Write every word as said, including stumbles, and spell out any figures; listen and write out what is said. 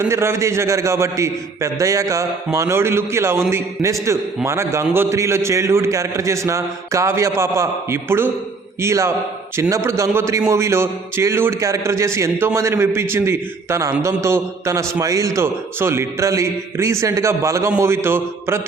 ఉంది రవితేజ గారు కాబట్టి పెద్దయ్యాక మనోడి లుక్ ఇలా ఉంది. నెక్స్ట్ మన గంగోత్రిలో చైల్డ్హుడ్ క్యారెక్టర్ చేసిన కావ్య పాప ఇప్పుడు ఇలా చిన్నప్పుడు గంగోత్రి మూవీలో చైల్డ్హుడ్ క్యారెక్టర్ చేసి ఎంతో మందిని మెప్పించింది తన అందంతో, తన స్మైల్తో. సో లిటరల్లీ రీసెంట్గా బలగం మూవీతో ప్రతి.